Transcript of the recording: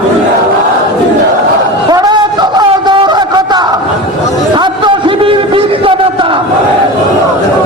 গড়ে তোলো দৌড় একতা, ছাত্র শিবির বীর জনতা।